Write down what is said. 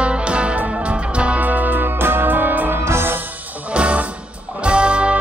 (no speech)